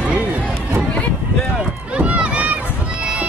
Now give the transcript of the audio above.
Yeah.